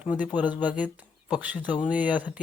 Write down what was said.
मध्ये परसबागेत पक्षी जाऊ नये यासाठी.